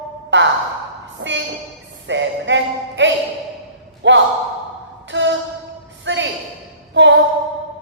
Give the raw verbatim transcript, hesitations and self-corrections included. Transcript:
five, six, seven, and eight. One, two, three, four.